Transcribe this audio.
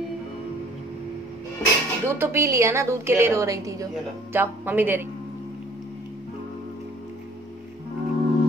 दूध तो पी लिया ना, दूध के लिए रो रही थी जो। जाओ मम्मी दे रही।